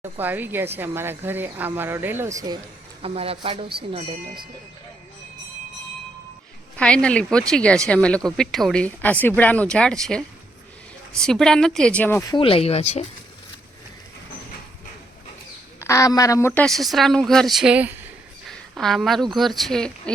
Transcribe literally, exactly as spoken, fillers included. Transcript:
લોકો આવી ગયા છે અમારા ઘરે. આ અમારો ડેલો છે, અમારા પાડોશીનો ડેલો છે. ફાઇનલી પહોંચી ગયા છે અમે લોકો પીઠવડી. આ સીભડાનું ઝાડ છે, સીભડા નથી હજી, આમાં ફૂલ આવ્યા છે. આ અમારા મોટા સસરાનું ઘર છે, આ અમારું ઘર છે.